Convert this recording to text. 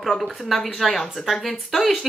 Produkt nawilżający. Tak więc to jeśli